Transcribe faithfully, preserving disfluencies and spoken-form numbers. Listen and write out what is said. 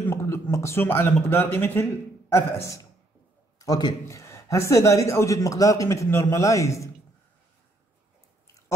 مقسوم على مقدار قيمة ال FS. Okay، هسه إذا أريد أوجد مقدار قيمة ال normalized.